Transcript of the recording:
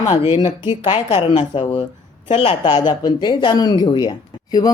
मागे नक्की काय कारण असावं? चला आता आज आपण ते जाणून घेऊया. शुभ.